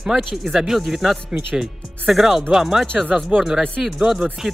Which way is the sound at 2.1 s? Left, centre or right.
Centre.